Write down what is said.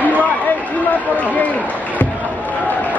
Eli, hey, Eli for the game.